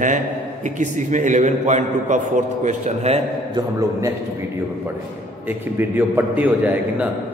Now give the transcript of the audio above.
है 21 में 11.2 का फोर्थ क्वेश्चन है जो हम लोग नेक्स्ट वीडियो में पढ़ेंगे। एक ही वीडियो पट्टी हो जाएगी ना।